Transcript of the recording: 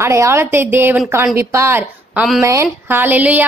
அடையாளத்தை தேவன் காண்பிப்பார். ஆமென். ஹல்லேலூயா.